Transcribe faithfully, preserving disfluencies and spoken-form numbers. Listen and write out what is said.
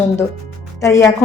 তাই এখন।